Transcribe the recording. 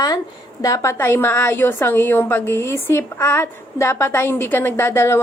Dapat ay maayos ang iyong pag-iisip at dapat ay hindi ka nagdadalawang